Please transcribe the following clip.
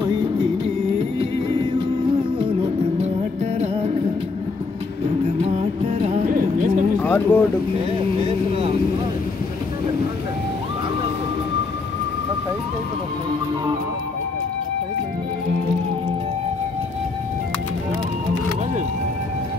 On board.